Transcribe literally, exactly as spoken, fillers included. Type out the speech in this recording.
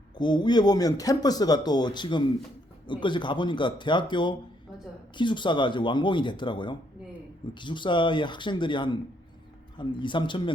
그 위에 보면 캠퍼스가 또 지금 엊그제 가보니까 대학교 맞아요. 기숙사가 이제 완공이 됐더라고요. 네. 그 기숙사의 학생들이 한, 한 이, 삼천 명.